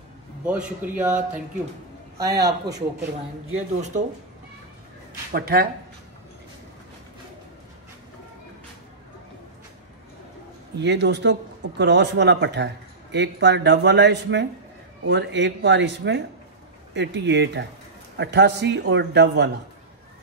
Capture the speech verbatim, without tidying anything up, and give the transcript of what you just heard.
बहुत शुक्रिया, thank you. आए आपको शौक करवाएं। ये दोस्तों पट्ठा है, ये दोस्तों क्रॉस वाला पट्ठा है, एक पार डब वाला है इसमें और एक पार इसमें अट्ठासी है, अट्ठासी और डब वाला।